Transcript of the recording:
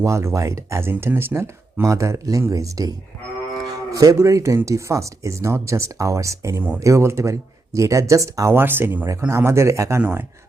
Worldwide as International Mother Language Day. February 21st is not just ours anymore. এবার বলতে পারি যে এটা just ours anymore, এখন আমাদের একা নয়।